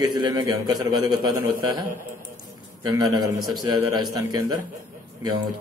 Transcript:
किस जिले में गेहूं का सर्वाधिक उत्पादन होता है? गंगानगर में सबसे ज्यादा राजस्थान के अंदर गेहूं।